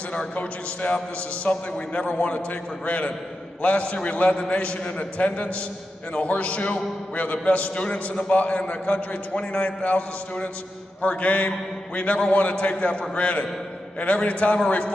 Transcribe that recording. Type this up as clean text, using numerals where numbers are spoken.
And our coaching staff, this is something we never want to take for granted. Last year, we led the nation in attendance in the Horseshoe. We have the best students in the country, 29,000 students per game. We never want to take that for granted. And every time I reflect